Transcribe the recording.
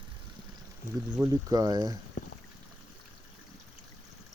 Відволікає.